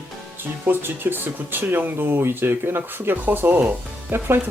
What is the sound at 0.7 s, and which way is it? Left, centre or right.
Speech, right.